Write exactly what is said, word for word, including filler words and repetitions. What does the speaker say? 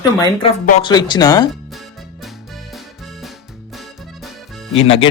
Mine craft box లో ఇచ్చిన ఈ నగెట్.